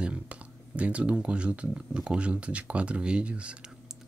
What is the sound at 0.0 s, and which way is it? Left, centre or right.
Speech, right.